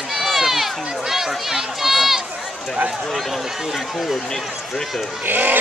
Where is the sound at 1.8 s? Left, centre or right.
Centre.